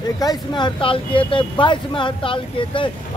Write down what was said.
21 में हड़ताल किए थे, 22 में हड़ताल किए थे।